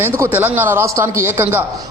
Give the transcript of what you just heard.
తెలంగాణ రాష్ట్రానికి ఏకంగా